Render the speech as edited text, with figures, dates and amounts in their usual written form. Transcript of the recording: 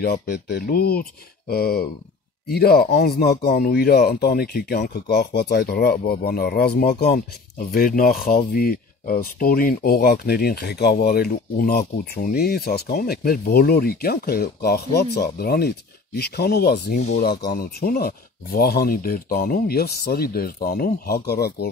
Տիրապետելուց, իր անձնական ու իր ընտանիքի կյանքը կախված այդ բանը ռազմական վերնախավի ստորին օղակներին ղեկավարելու ունակությունից, հասկանում եք, մեր բոլորի կյանքը կախված է դրանից, ինչքանով է զինվորականությունը վահանի դեր տանում եւ սրի դեր տանում հակառակորդ։